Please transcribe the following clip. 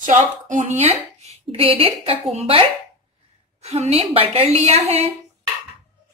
Chopped onion, grated cucumber, हमने butter लिया है।